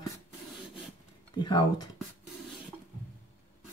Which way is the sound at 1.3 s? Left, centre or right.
Centre.